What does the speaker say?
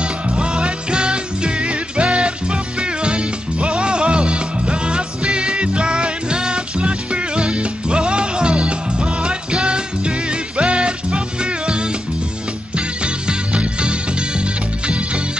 Heute könnt ihr Wert verführen. Oh, lass mich dein Herzschlag spüren. Oh, heute könnt ihr Wert verführen.